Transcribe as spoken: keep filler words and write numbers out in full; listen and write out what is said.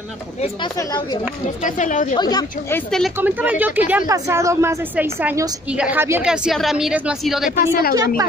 Les paso el audio, les paso el audio. Oiga, este, le comentaba yo que ya han pasado más de seis años y Javier García Ramírez no ha sido detenido. ¿Qué ha